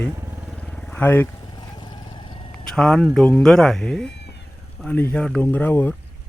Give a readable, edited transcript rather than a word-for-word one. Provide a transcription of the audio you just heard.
हा एक छान डोंगर आहे आणि ह्या डोंगरावर.